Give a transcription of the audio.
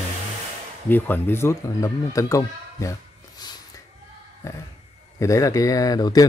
Vi khuẩn, virus, nấm tấn công. Thì đấy là cái đầu tiên.